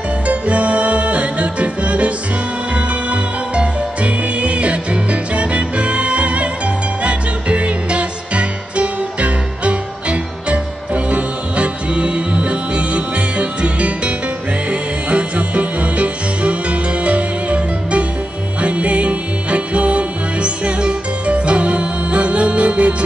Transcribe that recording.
La, a note to follow, so, ti, a drink of jam and bread, that'll bring us back to do. Oh, oh, oh. Do, a deer, a female deer, re, a drop of golden snow. Me, I name, I call myself, fa, a lullaby.